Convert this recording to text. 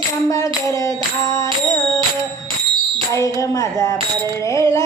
सांभाळ घरदार. बाई ग माझा भरलेला.